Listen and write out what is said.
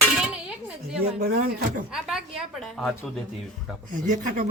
એને એકને જ દેવાનું. બનાવે ને ખાટો. આ બાકી આપણા. હા, તું દેતી એવી ફટાફટ. જે ખાટો.